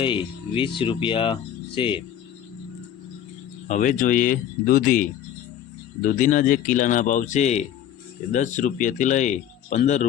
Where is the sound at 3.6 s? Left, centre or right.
Left.